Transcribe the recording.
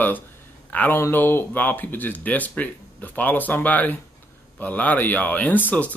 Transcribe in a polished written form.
I don't know if all people just desperate to follow somebody, but a lot of y'all and sisters.